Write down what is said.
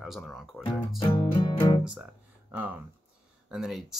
I was on the wrong chord there. It's that. And then he